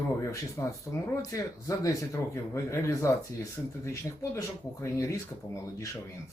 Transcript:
Здоров'я в 2016 році, за 10 років реалізації синтетичних подушок в Україні різко помолодішав інсульт.